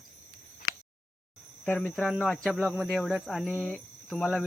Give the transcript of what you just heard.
तर मित्रांनो, आजच्या ब्लॉगमध्ये एवढंच आणि तुम्हाला.